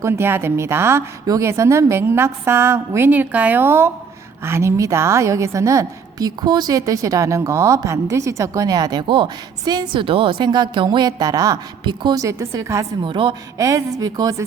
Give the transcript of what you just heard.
돼야 됩니다. 여기에서는 맥락상 when일까요? 아닙니다. 여기서는 because의 뜻이라는 거 반드시 접근해야 되고 since도 생각 경우에 따라 because의 뜻을 가짐으로 as, because.